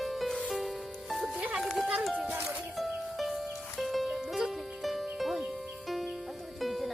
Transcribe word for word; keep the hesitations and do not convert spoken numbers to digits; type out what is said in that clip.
আগে ভিতর হইছে, মরে গেছে। বুঝত নি? ওই, আমি তো কিছু বুঝি না।